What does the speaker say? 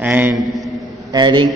And adding